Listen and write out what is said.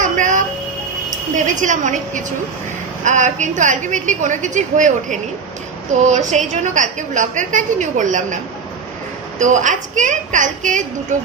আমরা ভেবেছিলাম অনেক কিছু, কিন্তু আলটিমেটলি কোনো কিছুই হয়ে ওঠেনি। তো সেই জন্য কালকে ব্লগটা কন্টিনিউ করলাম না। তো আজকে কালকে দুটো।